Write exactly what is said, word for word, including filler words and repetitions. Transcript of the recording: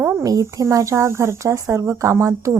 मी इथे माझ्या घरच्या सर्व कामातून.